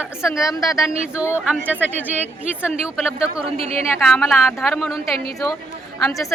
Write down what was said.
संग्रामदादांनी जो आमच्यासाठी जी एक ही संधी उपलब्ध करून दिली आणि आम्हाला आधार म्हणून त्यांनी जो आमच्या.